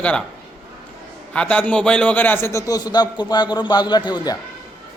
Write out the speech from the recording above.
करा. हातात मोबाईल वगैरे असेल तर तो सुद्धा कृपया करून बाजूला ठेवून द्या.